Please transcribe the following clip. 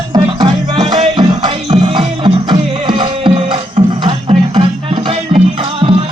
அந்த கல்வளையில் கையிலிட்டு அந்த கண்ணன் வெள்ளி.